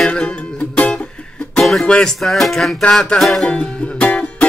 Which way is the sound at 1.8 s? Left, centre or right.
Centre.